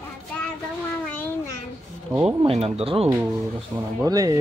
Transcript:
Tapi abang mau mainan. Oh, mainan terus. Mana boleh.